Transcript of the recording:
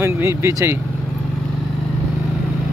बीच है।